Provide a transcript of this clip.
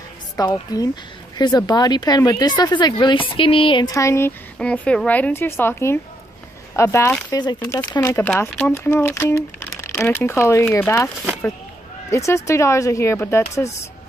Stocking. Here's a body pen, but this stuff is like really skinny and tiny and will fit right into your stocking. A bath fizz, I think that's kind of like a bath bomb kind of little thing. And it can color your bath for, it says $3 right here, but that says